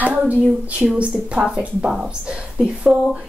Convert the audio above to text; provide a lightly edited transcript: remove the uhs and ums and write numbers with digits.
How do you choose the perfect bulbs? Before